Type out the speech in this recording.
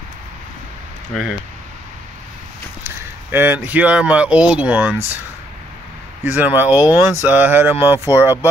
Right here. And here are my old ones. These are my old ones. I had them on for